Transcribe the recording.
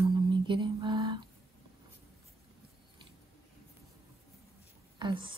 رو می‌گیریم و از.